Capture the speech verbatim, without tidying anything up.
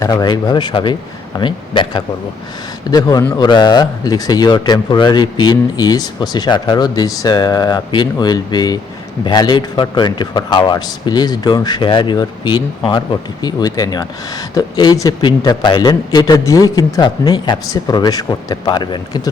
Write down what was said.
ধারাবাহিকভাবে সবই আমি ব্যাখ্যা করব। দেখুন, ওরা লিখছে, "Your temporary PIN is পঁচিশ আঠারো। This PIN will be valid for twenty four hours. Please don't share your PIN or O T P with anyone." তো এই যে পিনটা পাইলেন, এটা দিয়েই কিন্তু আপনি অ্যাপসে প্রবেশ করতে পারবেন, কিন্তু।